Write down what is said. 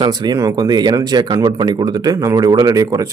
நமக்கு வந்து எனர்ஜியாக கன்வெர்ட் பண்ணி கொடுத்துட்டு நம்மளுடைய உடல் எடையை குறைச்சி.